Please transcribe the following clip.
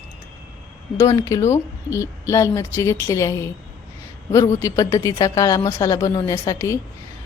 2 kilo लाल मिरची घेतलेली आहे. घरगुती पद्धतीचा काळा मसाला बनवण्यासाठी.